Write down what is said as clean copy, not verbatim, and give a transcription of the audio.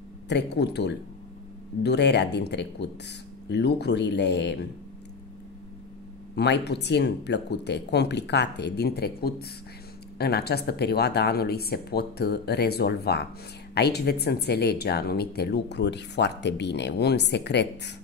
Trecutul, durerea din trecut, lucrurile mai puțin plăcute, complicate din trecut, în această perioadă a anului se pot rezolva. Aici veți înțelege anumite lucruri foarte bine. Un secret.